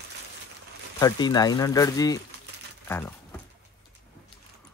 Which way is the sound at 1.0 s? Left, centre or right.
Centre.